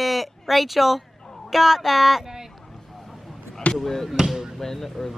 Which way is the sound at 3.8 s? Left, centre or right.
Centre.